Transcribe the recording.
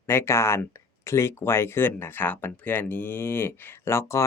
ในการคลิกไวขึ้นนะครับเพื่อนๆนี่แล้วก็